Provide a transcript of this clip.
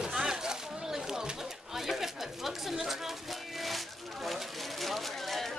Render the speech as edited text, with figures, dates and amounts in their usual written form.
Totally cool. Look at all you could put books in the top here.